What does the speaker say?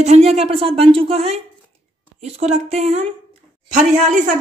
धनिया का प्रसाद बन चुका है, इसको रखते हैं हम। फरियाली सब।